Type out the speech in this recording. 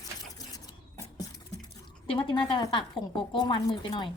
ติมว่าติน่าจะตักผงโกโก้มันมือไปหน่อย